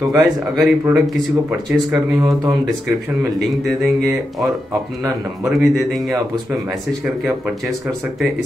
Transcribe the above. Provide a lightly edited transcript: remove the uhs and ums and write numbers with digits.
तो गाइज अगर ये प्रोडक्ट किसी को परचेज करनी हो तो हम डिस्क्रिप्शन में लिंक दे देंगे और अपना नंबर भी दे देंगे, आप उस पर मैसेज करके आप परचेज कर सकते हैं।